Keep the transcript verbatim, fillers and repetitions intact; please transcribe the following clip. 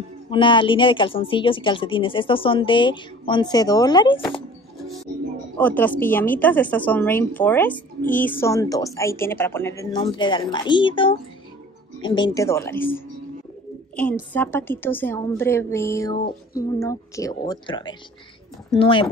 Una línea de calzoncillos y calcetines. Estos son de once dólares. Otras pijamitas, estas son Rainforest y son dos. Ahí tiene para poner el nombre del marido en veinte dólares. En zapatitos de hombre veo uno que otro. A ver, nuevo.